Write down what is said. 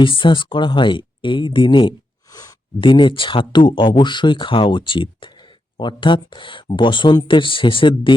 বিশ্বাস করা হয় এই দিনে ছাতু অবশ্যই খাওয়া উচিত। অর্থাৎ বসন্তের শেষের দিন।